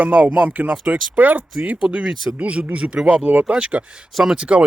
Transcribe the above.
Канал Мамкін Автоексперт. І подивіться, дуже-дуже приваблива тачка. Саме цікаво,